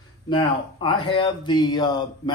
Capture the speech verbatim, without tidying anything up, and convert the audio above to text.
Now, I have the uh,